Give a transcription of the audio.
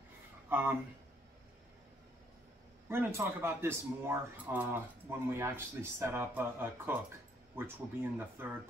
We're going to talk about this more when we actually set up a cook, which will be in the third